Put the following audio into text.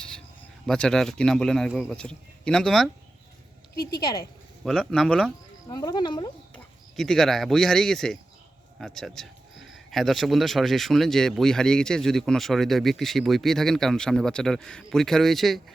বাচ্চাটার কী নাম বললেন আরেকবার? বাচ্চাটা কী নাম তোমার? কৃতিকা রায়। বলো, নাম বলো। নাম বলো, নাম বলো। কৃতিকা রায়। বই হারিয়ে গেছে? আচ্ছা আচ্ছা। হ্যাঁ দর্শক বন্ধুরা, সরাসরি শুনলেন যে বই হারিয়ে গেছে। যদি কোনো সহৃদয় ব্যক্তি সেই বই পেয়ে থাকেন, কারণ সামনে বাচ্চাটার পরীক্ষা রয়েছে।